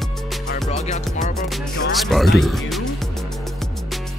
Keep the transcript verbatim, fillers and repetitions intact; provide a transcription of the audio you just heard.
Alright, bro. I'll get on tomorrow, bro. God, Spider. You?